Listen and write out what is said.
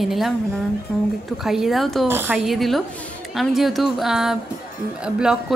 নিলাম, আমাকে একটু খাইয়ে দাও, তো খাইয়ে দিল। আমি যেহেতু ব্লগ।